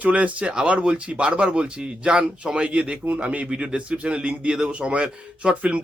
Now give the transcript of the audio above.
চলে এসছে। আবার বলছি, বারবার বলছি, যান সময় গিয়ে দেখুন। আমি এই ভিডিও ডেসক্রিপশনে লিঙ্ক দিয়ে দেবো সময়ের শর্ট ফিল্ম।